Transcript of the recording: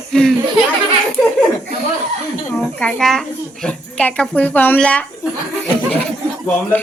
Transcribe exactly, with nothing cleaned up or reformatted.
हो काका, काका फुल फॉर्मला. फॉर्मला.